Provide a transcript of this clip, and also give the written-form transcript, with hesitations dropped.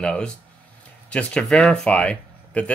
those just to verify that